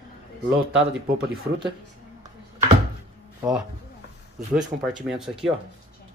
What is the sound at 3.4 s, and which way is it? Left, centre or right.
Speech, centre.